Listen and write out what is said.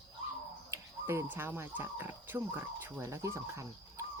ตื่นเช้ามาจะกระชุ่มกระชวยแล้วที่สำคัญ